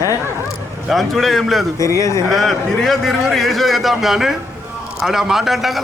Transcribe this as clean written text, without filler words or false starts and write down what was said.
దాని చూడే ఏం లేదు. తిరిగే తిరుగురు చేసే చేద్దాం కానీ ఆడ మాట అంటాక.